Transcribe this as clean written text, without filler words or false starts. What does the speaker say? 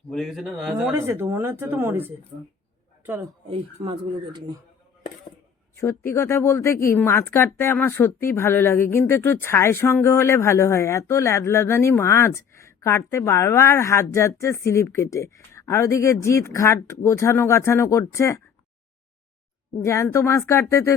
মরে গেছে না? মরেছে তো, মনে হচ্ছে তো মরেছে। চলো এই মাছগুলো কেটে নিই। সত্যি কথা বলতে কি, মাছ কাটতে আমার সত্যিই ভালো লাগে, কিন্তু একটু ছাই সঙ্গে হলে ভালো হয়। এত ল্যাদলাদানি মাছ কাটতে বারবার হাত যাচ্ছে স্লিপ কেটে। আর ওদিকে জিৎ খাট গোছানো গাছানো করছে। জ্যান্ত মাছ কাটতে তো।